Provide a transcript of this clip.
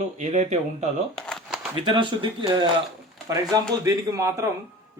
ఏదైతే ఉంటుందో విత్తన శుద్ధికి, ఫర్ ఎగ్జాంపుల్ దీనికి మాత్రం.